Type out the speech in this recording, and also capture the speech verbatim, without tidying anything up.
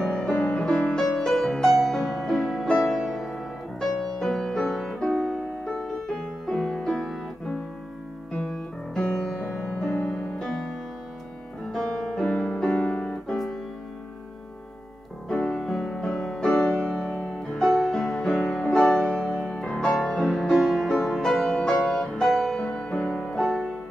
(no speech)